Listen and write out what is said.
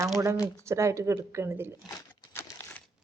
കൂടെ മിക്സഡായിട്ട് കിടക്കുകയാണ് ഇതിൽ.